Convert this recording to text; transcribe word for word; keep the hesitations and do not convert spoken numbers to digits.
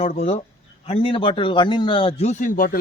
ನೋಡ್ಬೋದು, ಹಣ್ಣಿನ ಬಾಟಲ್, ಹಣ್ಣಿನ ಜ್ಯೂಸಿನ ಬಾಟಲ್.